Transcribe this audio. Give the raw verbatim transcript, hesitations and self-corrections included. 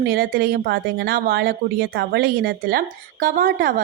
நிலத்திலையும் பார்த்தீங்கன்னா வாழக்கூடிய தவளை இனத்தில் கவாட்டா.